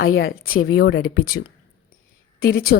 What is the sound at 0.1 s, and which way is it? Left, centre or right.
Speech, left.